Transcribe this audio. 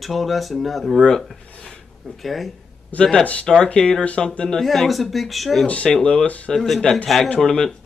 Told us another. Okay. Was that Starcade or something? I think? Yeah, it was a big show. In St. Louis, I think that tag tournament.